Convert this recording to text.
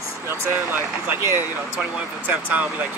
You know what I'm saying? Like, he's like, yeah, you know, 21 for the 10th time. Be like,